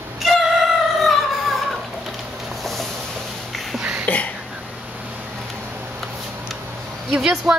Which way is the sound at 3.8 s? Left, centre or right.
Right.